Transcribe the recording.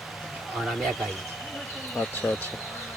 আর আমি একাই। আচ্ছা আচ্ছা।